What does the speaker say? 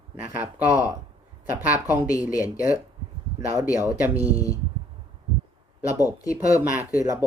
นะครับ ก็สภาพคล่องดีเหรียญเยอะ แล้วเดี๋ยวจะมี ระบบที่เพิ่มมาคือระบบ